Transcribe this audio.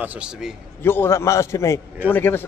Matters to me. You're all that matters to me. Do you want to give us a